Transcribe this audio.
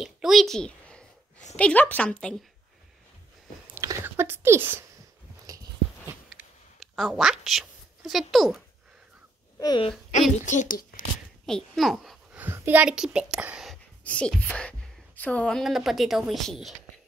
Luigi, they dropped something. What's this? A watch? What's it do? I'm gonna take it. Hey, no. We gotta keep it safe. So I'm gonna put it over here.